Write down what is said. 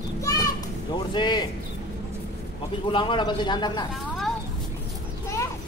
जोर से वापिस बुलाऊंगा, डबल से ध्यान रखना।